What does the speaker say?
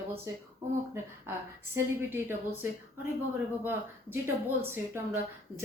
বলছে, অমুক সেলিব্রিটি এটা বলছে, আরে বাবা রে বাবা, যেটা বলছে ওটা আমরা।